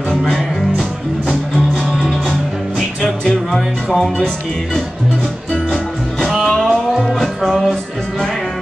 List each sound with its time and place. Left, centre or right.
0.1 s music: centre
2.0 s music: centre
3.0 s music: centre
3.9 s speech: centre
6.6 s music: centre